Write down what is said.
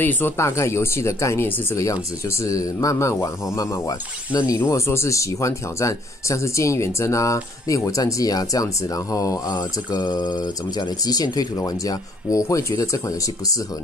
所以说，大概游戏的概念是这个样子，就是慢慢玩哈，慢慢玩。那你如果说是喜欢挑战，像是剑影远征啊、烈火战记啊这样子，然后这个怎么讲呢？极限推图的玩家，我会觉得这款游戏不适合。